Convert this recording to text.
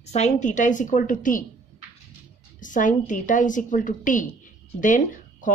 Sin theta is equal to T, sin theta is equal to T, then.